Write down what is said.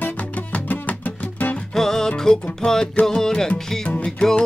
Cocopod gonna keep me going.